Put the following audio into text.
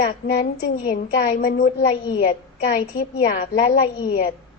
จากนั้นจึงเห็นกายมนุษย์ละเอียด กายทิพย์หยาบและละเอียด